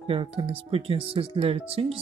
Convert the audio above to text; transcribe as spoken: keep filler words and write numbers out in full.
Geldiniz. Bugün sizler için.